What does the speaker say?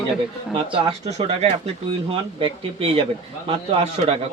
যাবেন। মাত্র 800 টাকায় আপনি 2 in 1 ব্যাগটি পেয়ে যাবেন, মাত্র 800 টাকা।